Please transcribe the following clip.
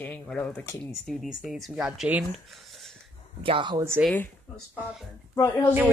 Whatever the kiddies do these days. We got Jane. We got Jose. What's poppin'? Bro, Jose.